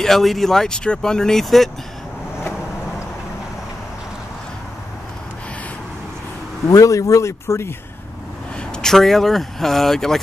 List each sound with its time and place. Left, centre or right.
0.0 s speech: centre
6.7 s speech: left
8.5 s speech: centre